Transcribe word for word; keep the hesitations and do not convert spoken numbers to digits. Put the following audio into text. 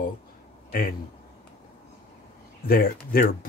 And they're, they're